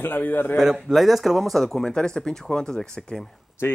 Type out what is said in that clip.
En la vida real. Pero la idea es que lo vamos a documentar este pinche juego antes de que se queme. Sí.